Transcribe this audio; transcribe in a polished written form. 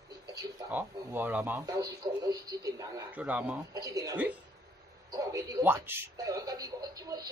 哦，有啊，蓝猫，这蓝猫，诶，Watch。